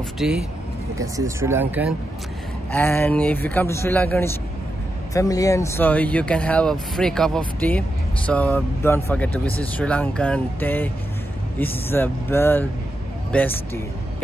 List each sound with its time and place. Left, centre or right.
0.2 s speech: centre